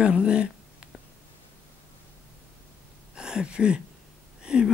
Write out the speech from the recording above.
Verde. En fin.